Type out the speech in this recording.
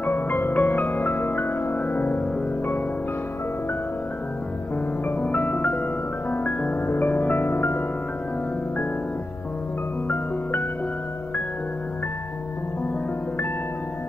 (no speech)